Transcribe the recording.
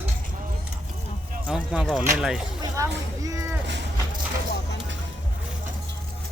เอามาเว้าในไล